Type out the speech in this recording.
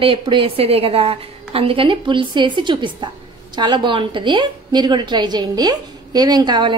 ఎప్పుడు వేసేదే కదా, అందుకని పులుసు వేసి చూపిస్తా. చాలా బాగుంటుంది, మీరు కూడా ట్రై చేయండి. ఏమేం కావాలి?